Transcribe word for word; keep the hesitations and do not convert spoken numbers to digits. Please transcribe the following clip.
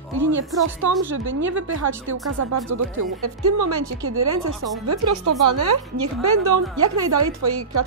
Linię prostą, żeby nie wypychać tyłka za bardzo do tyłu. W tym momencie, kiedy ręce są wyprostowane, niech będą jak najdalej twojej klatki.